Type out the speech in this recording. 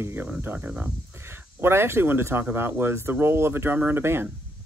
You get what I'm talking about. What I actually wanted to talk about was the role of a drummer in a band.